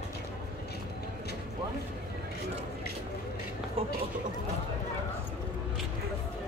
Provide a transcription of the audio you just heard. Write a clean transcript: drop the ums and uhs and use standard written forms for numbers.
What?